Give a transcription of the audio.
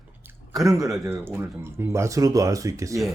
그런 거를 저 오늘 좀 맛으로도 알 수 있겠어요. 예.